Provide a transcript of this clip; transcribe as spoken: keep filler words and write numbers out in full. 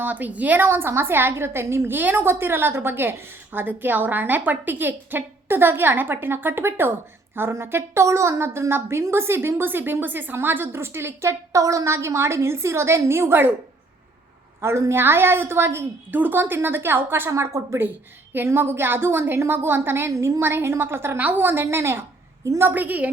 ಅಥವಾ ಏನೋ ಒಂದು ಸಮಸ್ಯೆ ಆಗಿರುತ್ತೆ, ನಿಮ್ಗೇನೂ ಗೊತ್ತಿರಲ್ಲ ಅದ್ರ ಬಗ್ಗೆ. ಅದಕ್ಕೆ ಅವ್ರ ಹಣೆಪಟ್ಟಿಗೆ ಕೆಟ್ಟದಾಗಿ ಹಣೆಪಟ್ಟಿನ ಕಟ್ಬಿಟ್ಟು ಅವ್ರನ್ನ ಕೆಟ್ಟವಳು ಅನ್ನೋದನ್ನ ಬಿಂಬಿಸಿ ಬಿಂಬಿಸಿ ಬಿಂಬಿಸಿ ಸಮಾಜದ ದೃಷ್ಟಿಲಿ ಕೆಟ್ಟವಳನ್ನಾಗಿ ಮಾಡಿ ನಿಲ್ಲಿಸಿರೋದೇ ನೀವುಗಳು. ಅವಳು ನ್ಯಾಯಯುತವಾಗಿ ದುಡ್ಕೊಂಡು ತಿನ್ನೋದಕ್ಕೆ ಅವಕಾಶ ಮಾಡಿಕೊಟ್ಬಿಡಿ ಹೆಣ್ಮಗುಗೆ. ಅದು ಒಂದು ಹೆಣ್ಮಗು ಅಂತಲೇ ನಿಮ್ಮನೆ ಹೆಣ್ಮಕ್ಳ ಹತ್ರ ನಾವು ಒಂದು ಹೆಣ್ಣೆನೇ, ಇನ್ನೊಬ್ಳಿಗೆ.